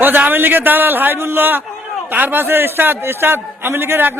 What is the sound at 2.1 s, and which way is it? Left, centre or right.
A man's voice, right.